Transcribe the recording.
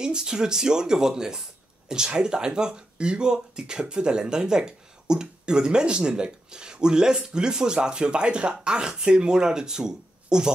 Institution geworden ist, entscheidet einfach über die Köpfe der Länder hinweg und über die Menschen hinweg und lässt Glyphosat für weitere 18 Monate zu. Und